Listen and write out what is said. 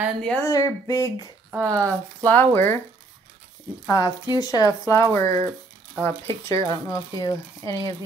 And the other big flower, fuchsia flower picture, I don't know if any of